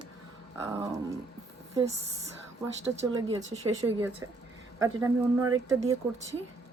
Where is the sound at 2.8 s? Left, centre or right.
Centre.